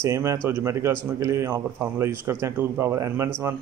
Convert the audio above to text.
Same है, तो geometrical isomer के लिए यहाँ पर फार्मूला यूज़ करते हैं 2 की power n minus 1।